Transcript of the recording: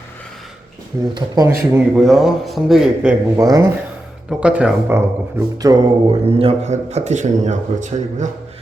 그리고 덧방 시공이고요. 300에 600 무광 똑같아요. 안방하고 욕조 있냐 파티션 있냐 그 차이고요.